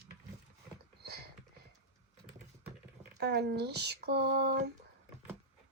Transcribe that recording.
Anişkom.